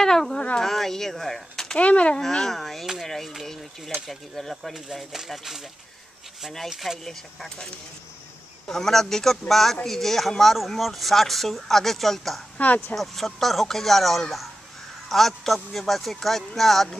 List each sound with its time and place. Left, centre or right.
0.0 s a sound: centre
0.6 s speech: centre
1.8 s a child's voice: left
2.2 s speech: centre
4.7 s speech: centre
7.1 s speech: centre
8.6 s speech: centre
12.5 s speech: left
12.9 s speech: centre